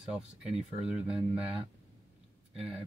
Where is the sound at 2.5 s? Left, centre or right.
Centre.